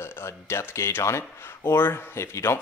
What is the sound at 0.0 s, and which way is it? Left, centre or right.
Speech, left.